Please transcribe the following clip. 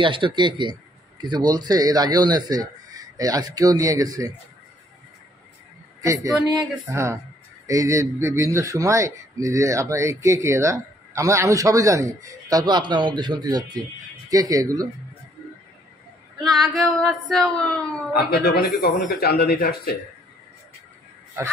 আসতো কে কে কিছু বলছে? এর আগেও নেছে, আজকেও নিয়ে গেছে। কে কে আজকেও নিয়ে গেছে? হ্যাঁ, এই যে বিভিন্ন সময় যে আপনার এই কে কে এরা, আমি সবই জানি, তারপর আপনার মধ্যে শুনতে যাচ্ছি কে কে এগুলো। না, আগে হচ্ছে আপনার দোকানে কি কখনো কেউ চাঁদা নিতে আসছে?